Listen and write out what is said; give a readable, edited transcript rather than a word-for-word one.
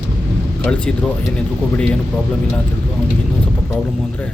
ಕಳಿಸಿದ್ರು. ಏನು ಹೆದ್ರುಕೋಬೇಡಿ, ಏನು ಪ್ರಾಬ್ಲಮ್ ಇಲ್ಲ ಅಂತ ಹೇಳಿದ್ರು. ಅವ್ನಿಗೆ ಇನ್ನೊಂದು ಸ್ವಲ್ಪ ಪ್ರಾಬ್ಲಮ್ಮು ಅಂದರೆ.